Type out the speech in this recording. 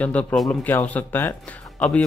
अंदर प्रॉब्लम क्या हो सकता है। अब ये।